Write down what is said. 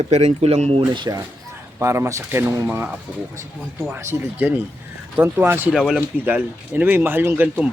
Perin ko lang muna siya para masakyan ng mga apo ko kasi tuwang-tuwa sila dyan eh. Tuwang-tuwa sila, walang pedal. Anyway, mahal yung gantong.